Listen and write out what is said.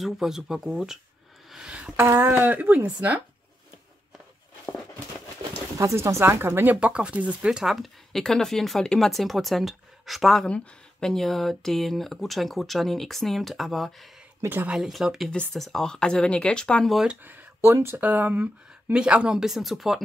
Super, super gut. Übrigens, ne? Was ich noch sagen kann, wenn ihr Bock auf dieses Bild habt, ihr könnt auf jeden Fall immer 10% sparen, wenn ihr den Gutscheincode JanineX nehmt. Aber mittlerweile, ich glaube, ihr wisst es auch. Also wenn ihr Geld sparen wollt und mich auch noch ein bisschen supporten